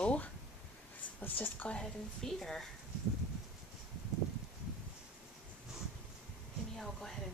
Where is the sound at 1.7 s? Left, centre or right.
Centre.